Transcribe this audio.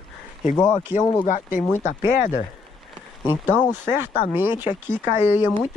Igual aqui é um lugar que tem muita pedra, então certamente aqui cairia muito.